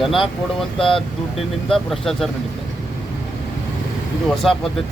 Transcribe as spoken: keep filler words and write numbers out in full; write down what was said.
ಜನ ಕೊಡುವಂಥ ದುಡ್ಡಿನಿಂದ ಭ್ರಷ್ಟಾಚಾರ ನಡೀತಾ ಇದೆ. ಇದು ಹೊಸ ಪದ್ಧತಿ.